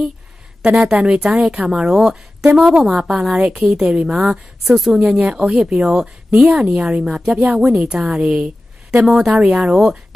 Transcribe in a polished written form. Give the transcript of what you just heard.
တနတ်တန်တွေကြားတဲ့အခါမှာတော့ သင်္ဘောပေါ်မှာပါလာတဲ့ခရီးသည်တွေမှာ ဆူဆူညံညံအော်ဟစ်ပြီးတော့ နီးရနေရာတွေမှာပြပြဝစ်နေကြရတယ်။ သင်္ဘောသားတွေကတော့